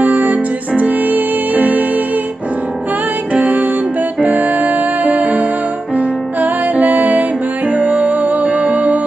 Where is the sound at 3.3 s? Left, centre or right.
Right.